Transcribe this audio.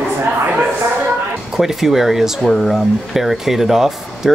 Quite a few areas were barricaded off. There